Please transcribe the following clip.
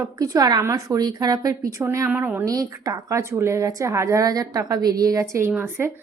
সব কিছু। আর আমার শরীর খারাপের পিছনে আমার অনেক টাকা চলে গেছে, হাজার হাজার টাকা বেরিয়ে গেছে এই মাসে।